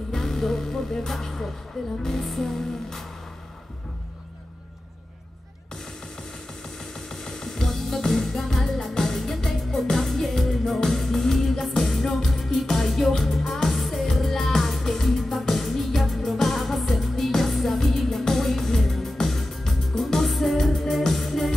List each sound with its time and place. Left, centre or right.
0.1 s music: centre
1.8 s speech: centre
2.1 s music: centre
7.1 s music: centre